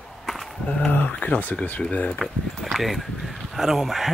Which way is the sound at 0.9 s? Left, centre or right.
Left.